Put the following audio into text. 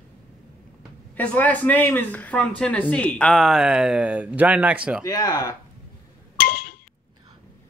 His last name is from Tennessee. Johnny Knoxville. Yeah.